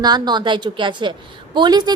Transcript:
નોંધાઈ ચૂક્યા છે. પોલીસની.